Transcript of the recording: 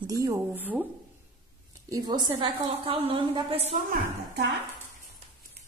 De ovo. E você vai colocar o nome da pessoa amada, tá?